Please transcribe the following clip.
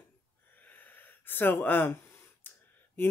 So, you